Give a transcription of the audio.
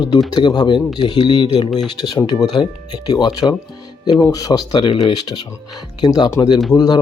দূর থেকে ভাবেন যে হিলি রেলওয়ে স্টেশনটি বোধহয় একটি অচল এবং সস্তা রেলওয়ে স্টেশন, কিন্তু আপনাদের ভুল ধারণা।